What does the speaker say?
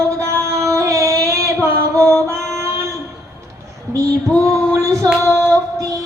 দাও হে ভগবান, বিপুল শক্তি।